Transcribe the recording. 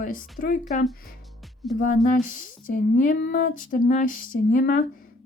Jest trójka, 12 nie ma, 14 nie ma.